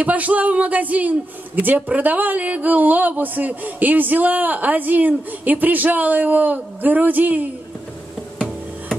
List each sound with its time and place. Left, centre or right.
0.0 s speech: right